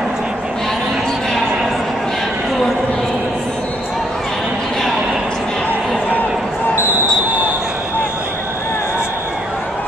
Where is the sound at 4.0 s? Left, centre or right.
Centre.